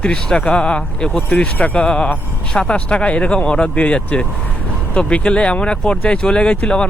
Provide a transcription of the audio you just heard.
30 টাকা, 31 টাকা, 27 টাকা এরকম অর্ডার দিয়ে যাচ্ছে। তো বিকেলে এমন এক পর্যায়ে চলে গেছিলো আমার।